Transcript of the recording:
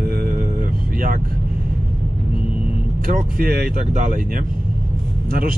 jak krokwie i tak dalej, nie?